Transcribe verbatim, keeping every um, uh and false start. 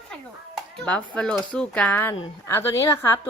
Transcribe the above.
Buffalo สู้กันเอาตัวนี้ล่ะครับ